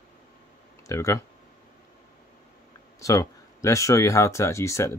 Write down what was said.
There we go. So let's show you how to actually set the